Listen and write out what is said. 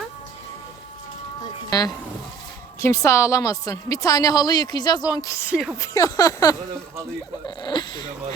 Kimse ağlamasın. Bir tane halı yıkayacağız, 10 kişi yapıyor. Halı yıka.